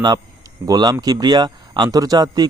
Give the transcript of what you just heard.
জনাব গোলাম কিবরিয়া, আন্তর্জাতিক।